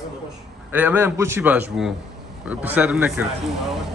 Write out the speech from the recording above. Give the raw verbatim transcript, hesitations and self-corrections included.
ئەی ئەمەیان بۆچی باش بوو؟ پرسیارم نەکرد.